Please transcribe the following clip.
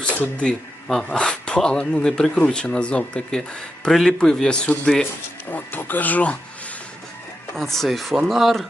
Сюди. Ага, впала, ну не прикручена знов таки. Приліпив я сюди, от покажу. Оцей фонар.